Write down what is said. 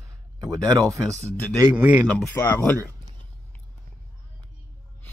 And with that offense, today we ain't number 500.